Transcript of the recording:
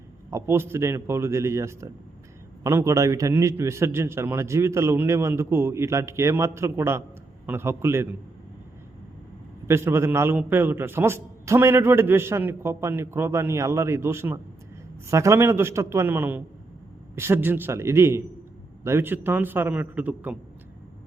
అపోస్తుడైన పౌలు తెలియజేస్తాడు. మనం కూడా వీటన్నిటిని విసర్జించాలి. మన జీవితంలో ఉండేందుకు ఇట్లాంటికి ఏమాత్రం కూడా మనకు హక్కు లేదు. ఎఫెసీయుల పత్రిక 4:31 సమస్తమైనటువంటి ద్వేషాన్ని, కోపాన్ని, క్రోధాన్ని, అల్లరి, దూషణ, సకలమైన దుష్టత్వాన్ని మనం విసర్జించాలి. ఇది దైవచిత్తానుసారమైనటువంటి దుఃఖం.